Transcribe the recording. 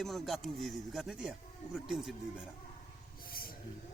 মানে গাঁথনি দিয়ে দিবি, গাঁথনি দিয়ে উপরে টিন সিট দিবি ভেড়া।